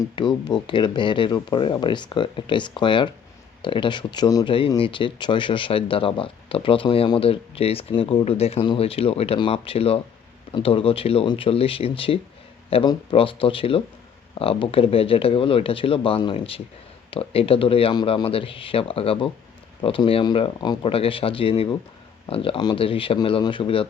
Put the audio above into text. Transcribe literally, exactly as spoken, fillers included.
Into বুকের ভেরের উপরে আবার একটা স্কোয়ার। তো এটা সূত্র অনুযায়ী নিচে ছয়শো ষাট দ্বারা ভাগ। তো প্রথমে আমাদের যে স্ক্রিনে গরুটি দেখানো হয়েছিল ওইটার মাপ ছিল, দৈর্ঘ্য ছিল উনচল্লিশ ইঞ্চি এবং প্রস্থ ছিল, বুকের ভের যেটাকে বলে ওইটা ছিল বাহান্ন ইঞ্চি। তো এটা ধরেই আমরা আমাদের হিসাব আগাবো। প্রথমে আমরা অঙ্কটাকে সাজিয়ে নিব আমাদের হিসাব মেলানোর সুবিধা।